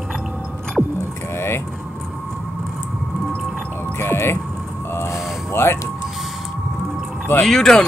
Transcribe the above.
Okay. Okay. What? But you don't